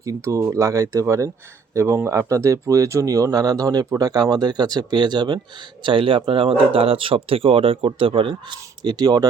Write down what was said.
কিন্তু লাগাইতে পারেন এবং আপনাদের প্রয়োজনীয় নানা ধরনের প্রোডাক্ট আমাদের কাছে পেয়ে যাবেন। চাইলে আপনারা আমাদের দারাজ শপ থেকে অর্ডার করতে পারেন। এটি অর্ডার।